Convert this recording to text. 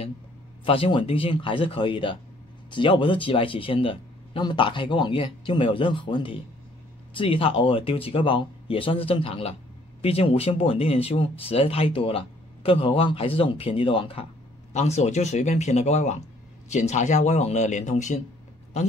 发现稳定性还是可以的，只要不是几百几千的，那么打开一个网页就没有任何问题。至于它偶尔丢几个包也算是正常了，毕竟无线不稳定因素实在是太多了，更何况还是这种便宜的网卡。当时我就随便拼了个外网，检查一下外网的连通性。但是。